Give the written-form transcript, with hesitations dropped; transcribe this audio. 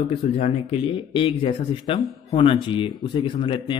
के सुलझाने के लिए एक जैसा सिस्टम होना चाहिए, उसे क्या समझ लेते हैं।